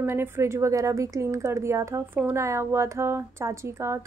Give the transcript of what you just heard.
मैंने फ्रिज वगैरह भी क्लीन कर दिया था। फ़ोन आया हुआ था चाची का।